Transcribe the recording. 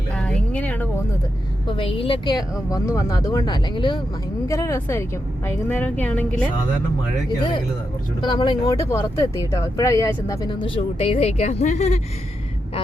ഇങ്ങനെയാണ് പോകുന്നത്. അപ്പൊ വെയിലൊക്കെ വന്നു വന്നു അതുകൊണ്ടാണ്, അല്ലെങ്കിൽ ഭയങ്കര രസമായിരിക്കും വൈകുന്നേരമൊക്കെ ആണെങ്കിൽ. സാധാരണ മഴയൊക്കെ ആണെങ്കിൽ കുറച്ചുകൂടി. ഇപ്പൊ നമ്മൾ ഇങ്ങോട്ട് പുറത്തെത്തി കേട്ടോ. ഇപ്പഴാ വിചാരിച്ചെന്നാ പിന്നെ ഒന്ന് ഷൂട്ട് ചെയ്തേക്കാന്ന്.